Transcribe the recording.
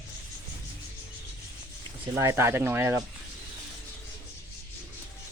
สิลายตาจักหน่อยนะครับ